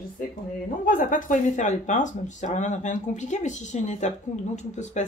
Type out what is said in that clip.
Je sais qu'on est nombreuses à pas trop aimer faire les pinces, même si c'est rien de compliqué, mais si c'est une étape dont on peut se passer.